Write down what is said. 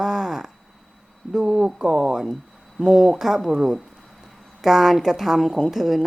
ว่า ดูก่อนโมฆบุรุษ การกระทำของเธอ